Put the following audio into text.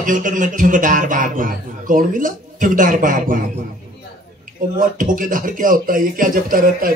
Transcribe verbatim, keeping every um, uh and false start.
उधर में ठेकेदार बाबू। कौन मिला? ठेकेदार बाबू। और मुआ ठोकेदार क्या होता है? ये क्या जपता रहता है?